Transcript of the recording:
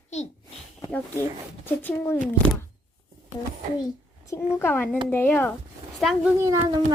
여기 제 친구입니다. 친구가 왔는데요. 쌍둥이라는.